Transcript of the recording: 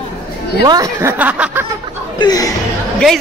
What? Guys.